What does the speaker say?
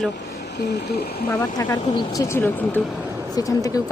কিন্তু বাবার থাকার খুব ইচ্ছে ছিল, কিন্তু সেখান থেকেও।